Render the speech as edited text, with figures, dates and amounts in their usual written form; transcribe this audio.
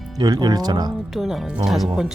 열렸잖아. 또 나왔네. 다섯 이거. 번째.